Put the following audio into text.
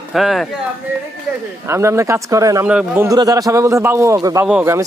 হ্যাঁ, আপনি আপনি কাজ করেন, আপনার বন্ধুরা যারা সবাই বলতে বাবু বাবু, আমি।